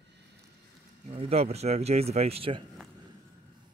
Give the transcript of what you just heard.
No i dobrze, a gdzie jest wejście?